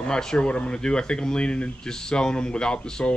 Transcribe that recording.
I'm not sure what I'm going to do. I think I'm leaning into just selling them without the solar.